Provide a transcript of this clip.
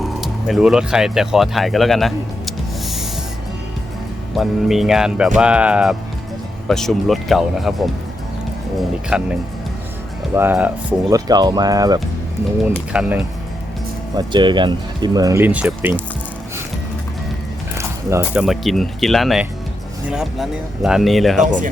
ไม่รู้รถใครแต่ขอถ่ายกันแล้วกันนะ มันมีงานแบบว่า ประชุมรถเก่านะครับผม โอ้อีกคันหนึ่ง แบบว่าฝูงรถเก่ามาแบบนู่นอีกคันหนึ่ง มาเจอกันที่เมืองลินเฉียปิง เราจะมากินกินร้านไหน นี่นะครับร้านนี้ครับ ร้านนี้เลยครับผม